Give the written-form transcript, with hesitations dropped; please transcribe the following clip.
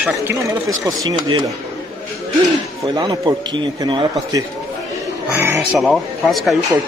Aqui no meio do pescocinho dele, ó. Foi lá no porquinho que não era pra ter. Nossa, lá, ó, quase caiu o porquinho.